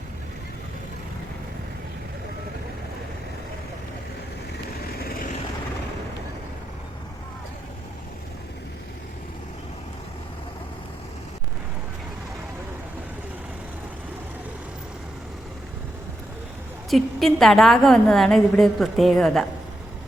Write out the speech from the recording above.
ചുറ്റും തടാകം എന്നതാണ് ഇവിടെ പ്രത്യേകത.